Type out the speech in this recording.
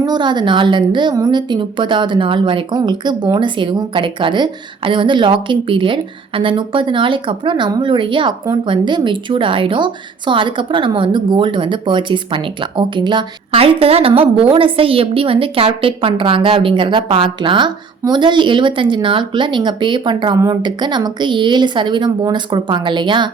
300வது நாள்லேருந்து 330வது நாள் வரைக்கும் உங்களுக்கு போனஸ் எதுவும் கிடைக்காது. அது வந்து லாக்இன் பீரியட். அந்த 30 நாளைக்கு அப்புறம் நம்மளுடைய அக்கௌண்ட் வந்து மெச்சூர்ட் ஆகிடும். ஸோ அதுக்கப்புறம் நம்ம வந்து கோல்டு வந்து பர்ச்சேஸ் பண்ணிக்கலாம். ஓகேங்களா? அடுத்ததாக நம்ம போனஸை எப்படி வந்து கால்குலேட் பண்ணுறாங்க அப்படிங்கிறத பார்க்கலாம். முதல் 75 நாளுக்குள்ளே நீங்கள் பே பண்ணுற அமௌண்ட்டுக்கு நமக்கு 7% போனஸ் கொடுப்பாங்க இல்லையா?